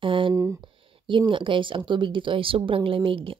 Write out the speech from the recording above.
And yun nga guys, ang tubig dito ay sobrang lamig.